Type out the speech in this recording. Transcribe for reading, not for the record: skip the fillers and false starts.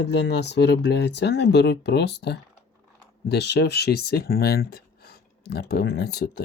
Для нас виробляється, вони беруть просто дешевший сегмент. Напевно, цю.